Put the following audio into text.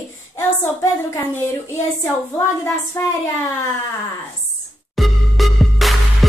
Eu sou Pedro Carneiro e esse é o Vlog das Férias!